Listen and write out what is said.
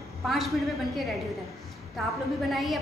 5 minute में बनके ready होता है। तो आप लोग भी बनाइए।